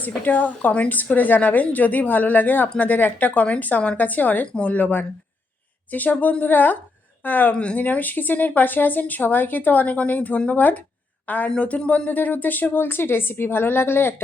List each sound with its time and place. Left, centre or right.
0.0 s a woman's voice: left
7.5 s speech: centre
7.8 s a woman's voice: left